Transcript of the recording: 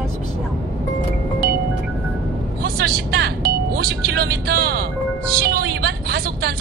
하십시오. 콧솔 식당 50km 신호위반 과속단속.